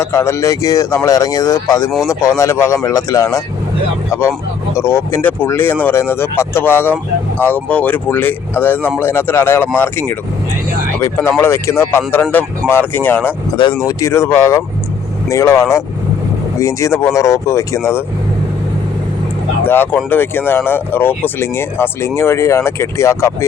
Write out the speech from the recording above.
കടലിലേക്ക് നമ്മൾ ഇറങ്ങിയത് 13-14 ഭാഗം വെള്ളത്തിലാണ്. അപ്പം റോപ്പിന്റെ പുള്ളി എന്ന് പറയുന്നത് 10 ഭാഗം ആകുമ്പോൾ ഒരു പുള്ളി, അതായത് നമ്മൾ അതിനകത്തൊരു അടയാളം മാർക്കിംഗ് ഇടും. അപ്പോൾ ഇപ്പം നമ്മൾ വെക്കുന്നത് 12 മാർക്കിംഗ് ആണ്. അതായത് 120 ഭാഗം നീളമാണ് വീഞ്ചിന്ന് പോകുന്ന റോപ്പ് വെക്കുന്നത്. ഇതാ കൊണ്ട് വെക്കുന്നതാണ് റോപ്പ് സ്ലിങ്. ആ സ്ലിങ് വഴിയാണ് കെട്ടി ആ കപ്പി.